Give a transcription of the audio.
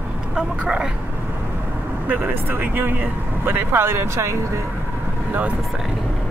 I'ma cry. Look at the Student Union, but they probably done changed it. No, it's the same.